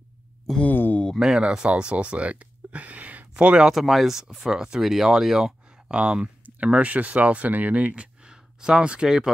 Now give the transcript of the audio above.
Ooh, man, that sounds so sick. Fully optimized for 3D audio. Immerse yourself in a unique soundscape.